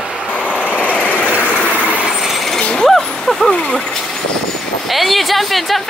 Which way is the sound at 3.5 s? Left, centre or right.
Left.